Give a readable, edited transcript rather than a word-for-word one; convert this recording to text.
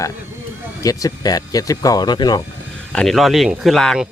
78 79เนาะพี่น้อง อันนี้ล่อลิงคือลาง